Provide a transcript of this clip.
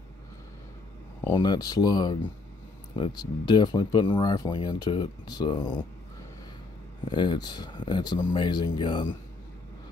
On that slug. It's definitely putting rifling into it, so it's an amazing gun.